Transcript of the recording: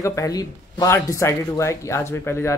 पहली बार डिसाइडेड हुआ है कि आज भाई पहले जा।